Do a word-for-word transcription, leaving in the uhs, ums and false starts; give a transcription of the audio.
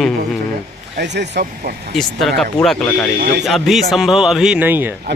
ऐसे सब पर था इस तरह का पूरा कलाकारी जो अभी संभव अभी नहीं है।